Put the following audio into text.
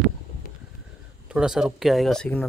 थोड़ा सा रुक के आएगा सिग्नल।